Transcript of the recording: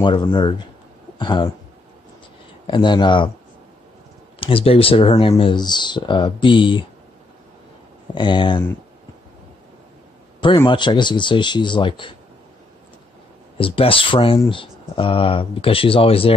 Of a nerd. And then his babysitter, her name is Bea, and pretty much, I guess you could say she's like his best friend, because she's always there.